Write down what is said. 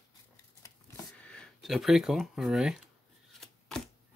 So pretty cool. Alright.